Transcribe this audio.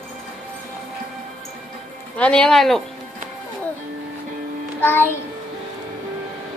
แล้วอันนี้อะไรลูก ไป